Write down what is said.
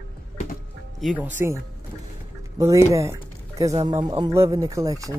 You're gonna see them. Believe that, because I'm loving the collection.